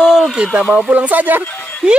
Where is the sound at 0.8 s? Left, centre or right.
Right.